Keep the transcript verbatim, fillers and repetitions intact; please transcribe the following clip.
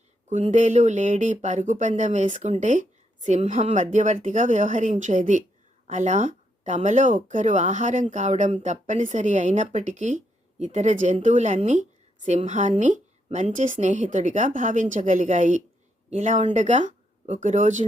కుందేలు లేడీ పరుగు పందెం వేసుకుంటే సింహం మధ్యవర్తిగా వ్యవహరించేది. అలా తమలో ఒక్కరు ఆహారం కావడం తప్పనిసరి అయినప్పటికీ ఇతర జంతువులన్నీ సింహాన్ని మంచి స్నేహితుడిగా భావించగలిగాయి. ఇలా ఉండగా ఒకరోజు.